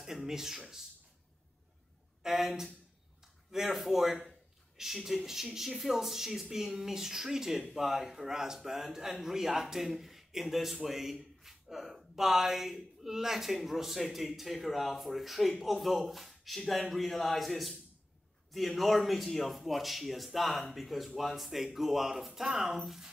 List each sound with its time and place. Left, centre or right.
0.0 s speech: centre
2.2 s a man's voice: centre